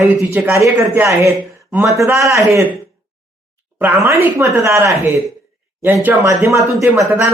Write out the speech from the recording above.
महायुतीचे कार्यकर्ते आहेत, मतदार आहेत, प्रामाणिक मतदार आहेत, यांच्या माध्यमातून ते मतदान.